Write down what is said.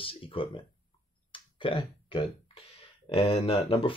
Equipment. Okay, good. And number